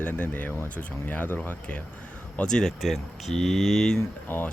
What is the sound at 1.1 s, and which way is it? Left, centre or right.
Speech, left.